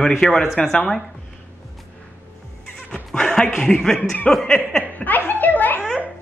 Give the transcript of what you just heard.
You want to hear what it's going to sound like? I can't even do it. I can do it.